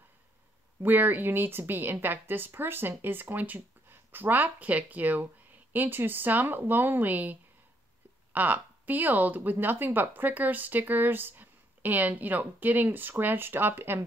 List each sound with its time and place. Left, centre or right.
0.8 s speech: right